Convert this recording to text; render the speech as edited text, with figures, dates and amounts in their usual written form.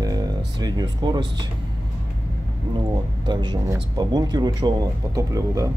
Среднюю скорость. Ну вот, также у нас по бункеру, что у нас по топливу, да.